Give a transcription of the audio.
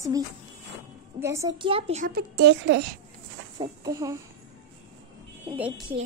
भी, जैसा कि आप यहाँ पे देख रहे सकते हैं, देखिए।